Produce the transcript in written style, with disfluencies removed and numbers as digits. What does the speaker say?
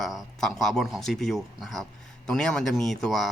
ฝั่งขวาบนของ CPU นะครับ ตรงนี้มันจะมีตัว